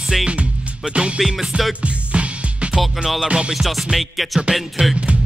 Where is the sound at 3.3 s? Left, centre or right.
Right.